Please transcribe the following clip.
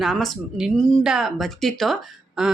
నిండా భక్తితో.